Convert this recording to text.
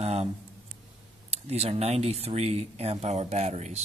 These are 93 amp hour batteries.